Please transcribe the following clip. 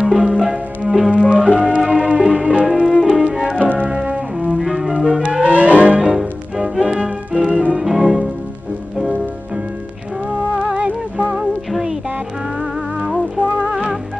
春风吹得桃花。